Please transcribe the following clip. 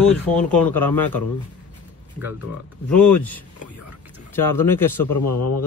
रोज phone कौन करा, मैं करूं। गलत बात। रोज। ओ यार कितना। चार दिन के सुपर मामा।